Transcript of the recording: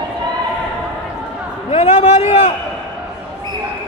Bien là, Maria.